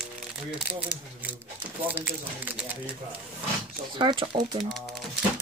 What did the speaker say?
Well, you have 12 inches of movement. 12 inches of movement, yeah. So you're fine. It's hard to open.